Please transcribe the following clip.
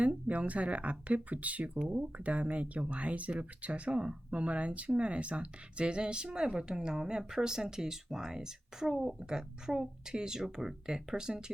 명사를 앞에 붙이고 그 다음에 이렇게 wise를 붙여서 뭐뭐라는 측면에서. 이제 예전에 신문에 보통 나오면 percentage wise, 프로 그러니까 percentage로 볼 때 percentage.